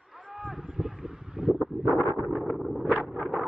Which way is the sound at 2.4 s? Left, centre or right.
Centre.